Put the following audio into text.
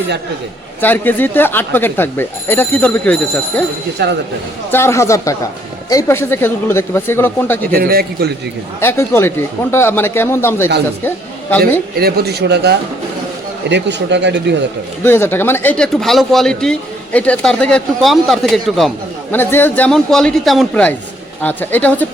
4 কেজিতে 8 প্যাকেট থাকবে। এটা কি দর বিক্রি হইতেছে আজকে? 4000 টাকা। 4000 টাকা। এই পাশে যে খেজুরগুলো দেখতে পাচ্ছি, এগুলো কোনটা কি খেজুর? এটা একই কোয়ালিটির খেজুর। একই কোয়ালিটি। কোনটা মানে কেমন দাম যাইতেছে আজকে? কালমি। এটা 2500 টাকা, এটা 2100 টাকা, এটা 2000 টাকা। 2000 টাকা। মানে এটা একটু ভালো কোয়ালিটি, এটা তার থেকে একটু কম, তার থেকে একটু কম, মানে যে যেমন কোয়ালিটি তেমন প্রাইস। আচ্ছা, এটা হচ্ছে।